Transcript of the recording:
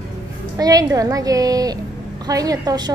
Nó nhớ được nó gì hơi nhiều tàu.